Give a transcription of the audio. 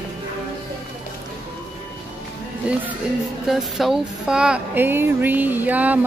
This is the sofa area.